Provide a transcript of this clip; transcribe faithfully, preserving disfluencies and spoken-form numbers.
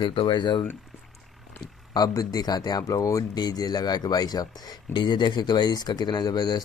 तो भाई साहब अब दिखाते हैं आप लोगों को डीजे लगा के भाई साहब। डीजे देख सकते हो भाई इसका कितना ज़बरदस्त।